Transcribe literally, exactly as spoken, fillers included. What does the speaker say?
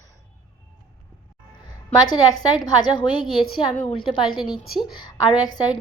মাছের এক সাইড ভাজা হয়ে গিয়েছে, আমি উল্টে পাল্টে নিচ্ছি, আরও এক সাইড।